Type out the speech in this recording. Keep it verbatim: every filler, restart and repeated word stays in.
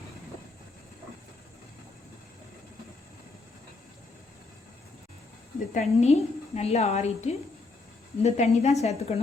இந்த தண்ணி நல்லா ஆறிட்டு இந்த தண்ணி தான் சேர்த்துக்கணும்.